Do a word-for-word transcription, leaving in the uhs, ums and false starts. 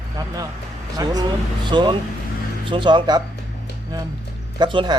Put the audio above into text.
กลับแล้ว ศูนย์ศูนย์ศูนย์สองกับ งาน กับศูนย์ห้า